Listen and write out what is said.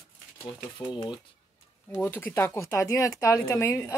Cortou foi o outro. O outro que tá cortadinho é que tá ali também.